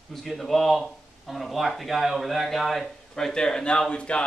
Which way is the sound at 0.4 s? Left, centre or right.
Centre.